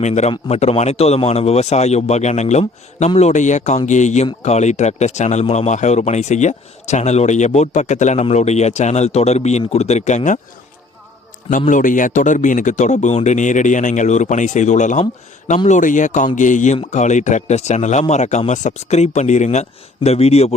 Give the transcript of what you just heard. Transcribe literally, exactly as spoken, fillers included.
இயந்திரம் மற்றும் அனைத்து விதமான விவசாய உபகரணங்களும் நம்மளுடைய காங்கேயம் காலை டிராக்டர்ஸ் சேனல் மூலமாக விற்பனை செய்ய சேனலுடைய போர்ட் பக்கத்தில் நம்மளுடைய சேனல் தொடர்பு எண் கொடுத்துருக்காங்க. நம்மளுடைய தொடர்பு எண்ணுக்கு தொடர்பு கொண்டு நேரடியாக நீங்கள் விற்பனை செய்து கொள்ளலாம். நம்மளுடைய காங்கேயம் காலை டிராக்டர்ஸ் சேனலை மறக்காமல் சப்ஸ்கிரைப் பண்ணிடுங்க. இந்த வீடியோ.